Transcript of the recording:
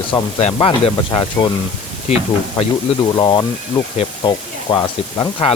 ซ่อมแซมบ้านเรือนประชาชน ที่ถูกพายุฤดูร้อนลูกเห็บตกกว่า 10 หลังคา